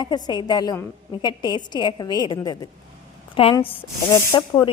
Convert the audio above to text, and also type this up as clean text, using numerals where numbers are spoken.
செய்தாலும் மிக டேஸ்டியாகவே இருந்தது. ஃப்ரெண்ட்ஸ், இரத்த பொரியல்.